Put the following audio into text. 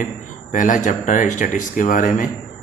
पहला चैप्टर है स्टैटिस्टिक्स के बारे में।